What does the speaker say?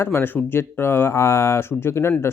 মানে সূর্যকিরণ।